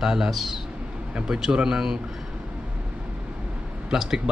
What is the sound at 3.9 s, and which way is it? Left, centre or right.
Speech, centre.